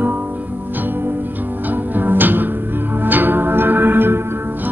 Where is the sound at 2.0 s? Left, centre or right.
Right.